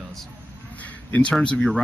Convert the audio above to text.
In terms of your